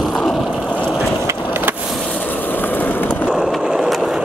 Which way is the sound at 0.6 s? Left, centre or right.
Centre.